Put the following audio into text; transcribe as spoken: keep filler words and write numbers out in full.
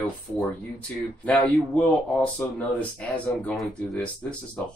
For YouTube. Now you will also notice as I'm going through this, this is the